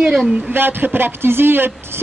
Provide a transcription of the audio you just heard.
Werd gepraktiseerd.